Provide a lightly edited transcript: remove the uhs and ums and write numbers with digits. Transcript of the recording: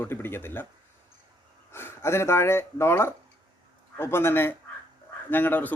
ഒട്ടിപ്പിടിക്കത്തില്ല. അതിന് താഴെ ഡോളർ, ഒപ്പം തന്നെ ഞങ്ങളുടെ ഒരു.